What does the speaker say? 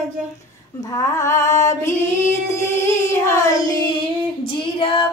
भाभी दिहली जीरा।